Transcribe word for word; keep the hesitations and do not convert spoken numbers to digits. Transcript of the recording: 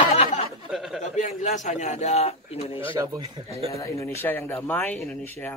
Tapi yang jelas hanya ada Indonesia. Hanya Indonesia yang damai, Indonesia yang